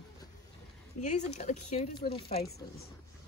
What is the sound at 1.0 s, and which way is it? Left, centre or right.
Speech, left.